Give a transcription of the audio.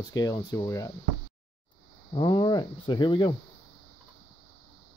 Scale and see where we're at. All right, so here we go.